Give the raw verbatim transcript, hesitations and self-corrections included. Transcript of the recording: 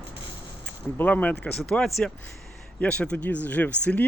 Була в мене така ситуація. Я ще тоді жив в селі.